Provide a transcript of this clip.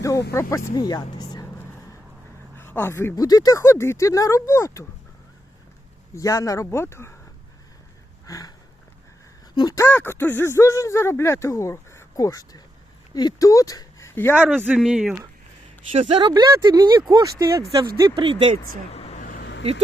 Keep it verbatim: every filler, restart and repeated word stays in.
Відео про посміятися. А ви будете ходити на роботу. Я на роботу? Ну так, хтось же ж должен заробляти гор- кошти. І тут я розумію, що заробляти мені кошти, як завжди, прийдеться. І тут.